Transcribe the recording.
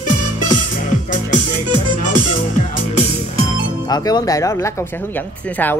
Rồi có sợi dây kết nối vô cái âm ly. Cái vấn đề đó lát con sẽ hướng dẫn sau.